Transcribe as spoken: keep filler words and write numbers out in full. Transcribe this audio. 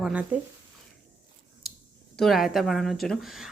বানাতে। তো রায়তা বানানোর জন্য।